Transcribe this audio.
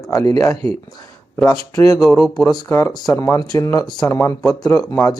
आलेले आहे. राष्ट्रीय गौरव पुरस्कार, सन्मानचिन्ह, सन्मानपत्र माजी.